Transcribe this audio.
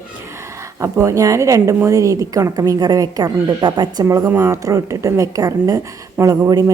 അപ്പോൾ ഞാൻ 2-3 രീതിക്ക് ഉണക്കമീൻ കറി വെക്കാറുണ്ട് കേട്ടോ. പച്ചമുളക് മാത്രം ഇട്ടിട്ടും വെക്കാറുണ്ട്, മുളക് പൊടി.